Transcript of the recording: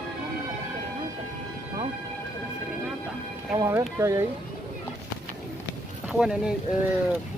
ها؟ Vamos a ver qué hay ahí. اخوان، يعني.